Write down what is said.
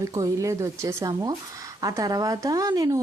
కొయ్యలేదు, వచ్చేసాము. ఆ తర్వాత నేను.